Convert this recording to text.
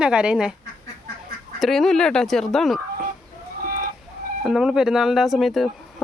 കരയുന്നേ? ഇത്രയൊന്നും ഇല്ല കേട്ടോ, ചെറുതാണ്. നമ്മൾ പെരുന്നാളിന്റെ ആ സമയത്ത്.